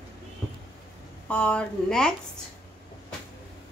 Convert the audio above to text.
और नेक्स्ट।